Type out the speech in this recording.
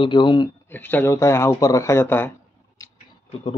गेहूँ एक्स्ट्रा जो होता है यहाँ ऊपर रखा जाता है, क्योंकि।